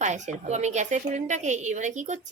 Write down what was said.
পায়েসের। তো আমি গ্যাসের ফ্লেমটাকে এবারে কি করছি?